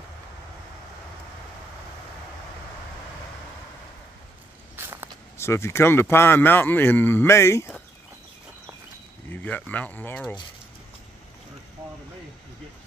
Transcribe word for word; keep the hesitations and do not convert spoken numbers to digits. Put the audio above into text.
So if you come to Pine Mountain in May, you got mountain laurel. First part of May, you get